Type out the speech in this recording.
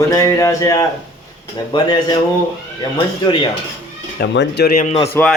બનાવી રહ્યા છે આ ને બને છે હું એ મંચુરિયન. તો મંચુરિયનનો સ્વાદ.